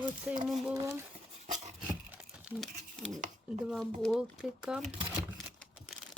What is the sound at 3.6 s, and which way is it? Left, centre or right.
Speech, centre.